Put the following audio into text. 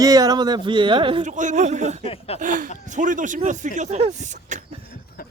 VAR 한번 해, VAR. 무조건 핸드볼이야. 소리도 심지어 슥이었어.